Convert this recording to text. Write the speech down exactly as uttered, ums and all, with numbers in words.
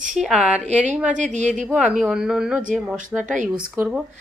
আর এরই মাঝে দিয়ে দিব আমি অন্য অন্য যে মশলাটা ইউজ করব।